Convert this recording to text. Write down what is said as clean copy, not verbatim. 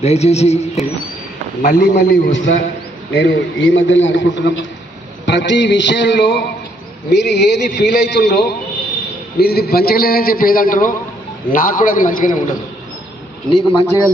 దయచేసి మళ్ళీ మళ్ళీ వస్తా. నేను ఈ మధ్యనే అనుకుంటున్నాం, ప్రతి విషయంలో మీరు ఏది ఫీల్ అవుతుందో, మీరు ఇది మంచిగా లేదని చెప్పి ఏదంటారో నాకు కూడా అది మంచిగానే ఉండదు. నీకు మంచిగా.